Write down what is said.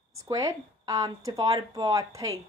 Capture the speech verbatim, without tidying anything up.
squared um, divided by P.